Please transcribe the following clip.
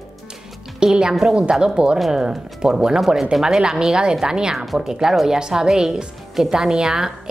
Y le han preguntado por el tema de la amiga de Tania, porque claro, ya sabéis que Tania